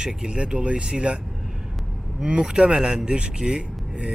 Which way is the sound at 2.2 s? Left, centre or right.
Right.